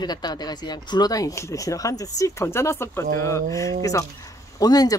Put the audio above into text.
갖다가 내가 그냥 굴러다니길래 그냥 한 잔씩 던져놨었거든. 그래서 오늘 이제.